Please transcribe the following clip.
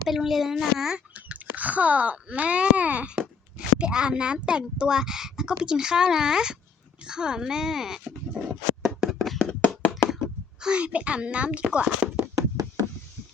ไปโรงเรียนแล้วนะ ขอแม่ ไปอาบน้ำแต่งตัว แล้วก็ไปกินข้าวนะ ขอแม่ เฮ้ยไปอาบน้ำดีกว่า